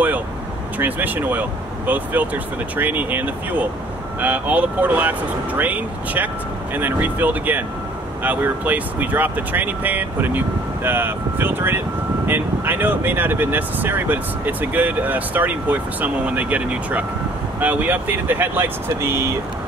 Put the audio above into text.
Oil, transmission oil, both filters for the tranny and the fuel. All the portal axles were drained, checked, and then refilled again. We dropped the tranny pan, put a new filter in it, and I know it may not have been necessary, but it's a good starting point for someone when they get a new truck. We updated the headlights to the